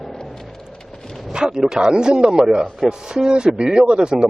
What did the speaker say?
팍 이렇게 안 샌단 말이야. 그냥 슬슬 밀려가다 샌단.